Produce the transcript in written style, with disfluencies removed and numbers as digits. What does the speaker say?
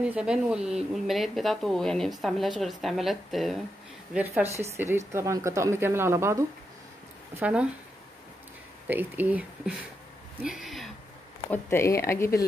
زمان، والملايات بتاعته يعني ما استعملهاش غير استعمالات غير فرش السرير طبعا كطقم كامل على بعضه. فأنا بقيت إيه، قلت إيه أجيب.